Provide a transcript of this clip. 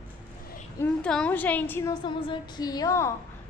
Então, gente, nós estamos aqui, ó.